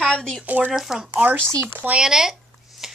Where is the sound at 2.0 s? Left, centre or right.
Centre.